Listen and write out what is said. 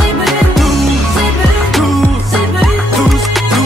Tous, tous, tous.